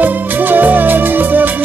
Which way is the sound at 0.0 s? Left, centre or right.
Right.